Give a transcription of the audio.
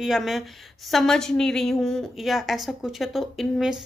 या मैं समझ नहीं रही हूँ या ऐसा कुछ है, तो इनमें।